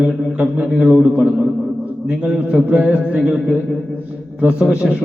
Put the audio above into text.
കർമ്മിണികളോട് പറഞ്ഞു, നിങ്ങൾ ഹെബ്രായ സ്ത്രീകൾക്ക് പ്രസവ.